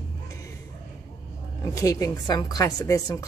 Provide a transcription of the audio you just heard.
I'm keeping some classic, there's some